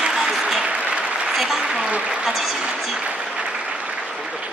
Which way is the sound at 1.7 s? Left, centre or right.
Right.